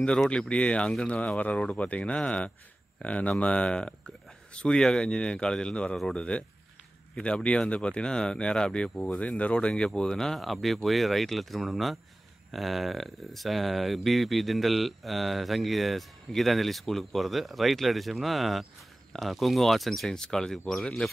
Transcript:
இந்த ரோட்டில் இப்படியே அங்கேருந்து வர ரோடு பார்த்திங்கன்னா நம்ம சூர்யா இன்ஜினியரிங் காலேஜிலேருந்து வர ரோடு இது. இது அப்படியே வந்து பார்த்திங்கன்னா நேராக அப்படியே போகுது. இந்த ரோடு எங்கே போகுதுன்னா அப்படியே போய் ரைட்டில் திரும்பினோம்னா பிவிபி திண்டல் கீதாஞ்சலி ஸ்கூலுக்கு போகிறது. ரைட்டில் அடித்தோம்னா கொங்கு arts and science காலேஜுக்கு போகிறது.